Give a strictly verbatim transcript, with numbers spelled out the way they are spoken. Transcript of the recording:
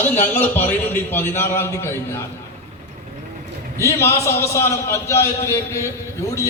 അത് ഞങ്ങൾ പറയുന്നുണ്ട്. ഈ പതിനാറാം തീയതി കഴിഞ്ഞാൽ ഈ മാസം അവസാനം പഞ്ചായത്തിലേക്ക് യു ഡി.